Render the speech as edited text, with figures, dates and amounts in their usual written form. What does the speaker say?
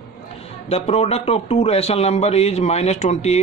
The product of two rational number is minus 28.